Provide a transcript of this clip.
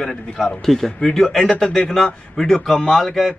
Variety दिखा रहा हूँ। ठीक है, वीडियो एंड तक देखना, वीडियो कमाल का है।